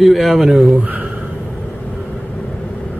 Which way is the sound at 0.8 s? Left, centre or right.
Right.